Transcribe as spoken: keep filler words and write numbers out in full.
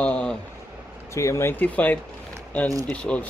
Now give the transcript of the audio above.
Uh, three M ninety-five, and this also.